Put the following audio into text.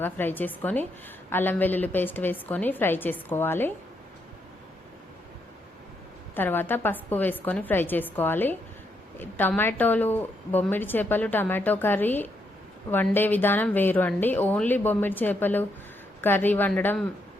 Fry చేసుకొని అల్లం వెల్లుల్లి పేస్ట్ వేసుకొని ఫ్రై చేసుకోవాలి. తర్వాత పసుపు వేసుకొని ఫ్రై చేసుకోవాలి. టమాటోలు బొమ్మిడి చేపలు టమాటో కర్రీ వండే విధానం వేరు అండి. ఓన్లీ బొమ్మిడి చేపలు కర్రీ వండడం.